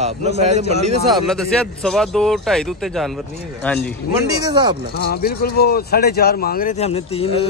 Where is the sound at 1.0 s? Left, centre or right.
Centre.